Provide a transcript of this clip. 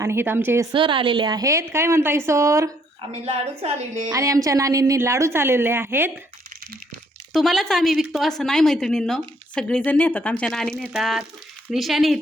आणि हे आमचे सर आलेले आहेत. काय म्हणताय सर? आम्ही लाडू चालवले. आणि आमच्या नानींनी लाडू चालवले आहेत. तुम्हालाच आम्ही विकतो असं नाही मैत्रिणींनो, सगळीजण नेतात. आमच्या नानी नेतात, निशा.